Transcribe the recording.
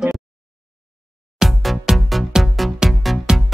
(no speech)